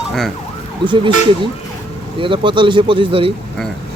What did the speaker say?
হ্যাঁ। 220 কেজি, এটা 45-এ 25 ধরি। হ্যাঁ।